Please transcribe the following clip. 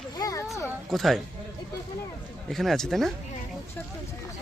কোথায়? এখানে আছে, তাই না?